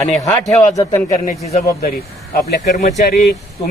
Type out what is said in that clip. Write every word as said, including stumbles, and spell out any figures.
आणि हा ठेवा जतन करण्याची जबाबदारी आपल्या कर्मचारी.